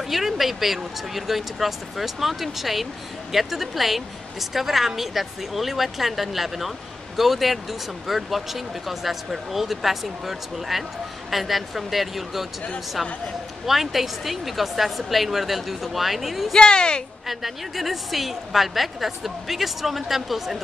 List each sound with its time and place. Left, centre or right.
0.1 s speech: centre
13.7 s speech: centre
16.5 s speech: left
17.3 s speech: centre